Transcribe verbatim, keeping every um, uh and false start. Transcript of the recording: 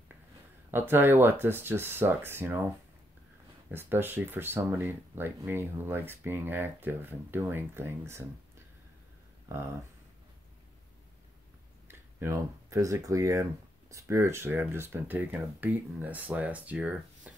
I'll tell you what, this just sucks, you know, especially for somebody like me who likes being active and doing things and, uh, you know, physically and spiritually. I've just been taking a beating this last year.